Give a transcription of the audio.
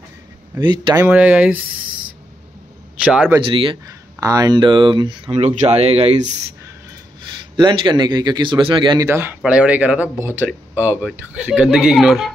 अभी टाइम हो रहा है गाइस 4 बज रही है एंड हम लोग जा रहे हैं गाइस लंच करने के लिए, क्योंकि सुबह से मैं गया नहीं था, पढ़ाई वढ़ाई कर रहा था बहुत सारी, गंदगी इग्नोर।